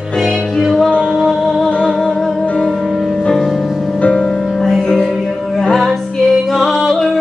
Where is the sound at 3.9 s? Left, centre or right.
Left.